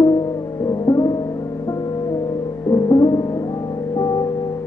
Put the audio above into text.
(no speech)